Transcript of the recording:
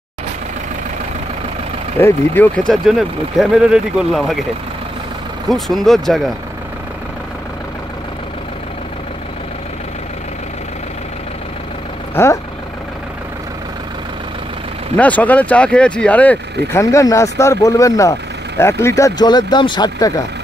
এই ভিডিও খেচার জন্য camera ready করলাম আগে। খুব সুন্দর জায়গা। হ্যাঁ না, সকালে চা খেয়েছি। আরে এখানকার নাস্তা আর বলবেন না, 1 লিটার জলের দাম 60 টাকা।